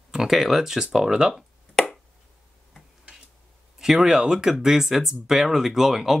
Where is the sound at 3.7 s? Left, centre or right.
Centre.